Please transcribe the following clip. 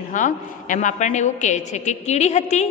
એમાં આપણને એવું કહે છે કે કીડી હતી.